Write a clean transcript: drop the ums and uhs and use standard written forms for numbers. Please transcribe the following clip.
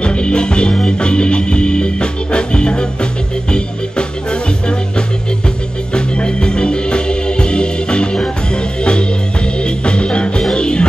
(no speech)